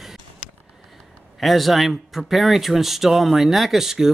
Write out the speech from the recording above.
As I'm preparing to install my NACA scoop,